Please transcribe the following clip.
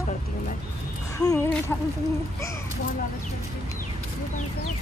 करती हूँ मैं। बहुत लालच करती हूँ। ये कहाँ से है?